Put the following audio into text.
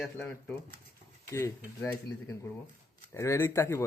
আসলাম একটু। কি? Dry chilli chicken করবো। এদিক তাকি বল।